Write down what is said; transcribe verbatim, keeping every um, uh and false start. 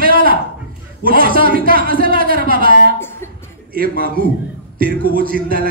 वाला वो वो तो अभी कहाँ से लागा रे बाबा? ए मामू, तेरे को वो जिंदा.